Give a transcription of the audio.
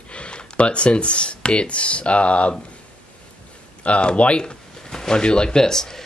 But since it's white, I want to do it like this.